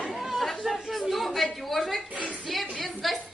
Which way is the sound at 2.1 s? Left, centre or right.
Right.